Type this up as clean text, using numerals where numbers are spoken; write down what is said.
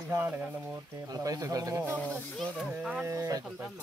ध्यानगणमूर्ते।